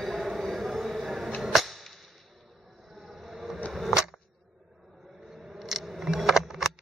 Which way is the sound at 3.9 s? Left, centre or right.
Centre.